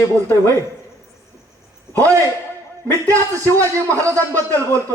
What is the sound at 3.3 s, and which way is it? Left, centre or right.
A man's voice, right.